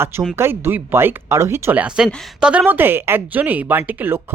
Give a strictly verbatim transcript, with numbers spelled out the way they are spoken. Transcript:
আচমকাই দুই বাইক আরোহী চলে আসেন। তাদের মধ্যে একজনই বান্টিকে লক্ষ্য।